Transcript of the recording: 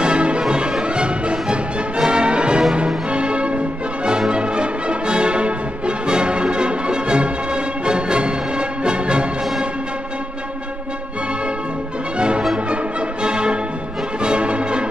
(no speech)